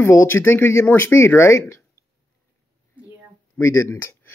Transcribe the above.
Volts, you'd think we'd get more speed, right? Yeah. We didn't.